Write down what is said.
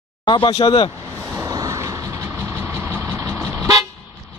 Ha, başladı.